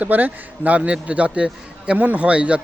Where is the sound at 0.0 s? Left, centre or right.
Right.